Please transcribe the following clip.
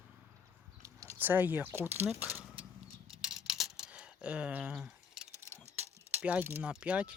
Це є кутник 5 на 5.